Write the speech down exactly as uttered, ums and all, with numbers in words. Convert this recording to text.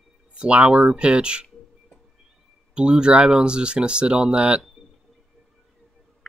Flower pitch. Blue Dry Bones is just gonna sit on that.